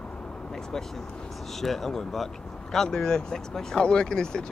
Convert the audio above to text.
Next question. This is shit, I'm going back. I can't do this. Next question. Can't work in this situation.